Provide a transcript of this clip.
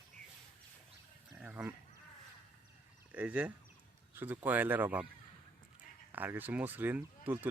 এখন এই যে শুধু কয়েলের অভাব, আর কিছু মসৃণ তুলতুলে।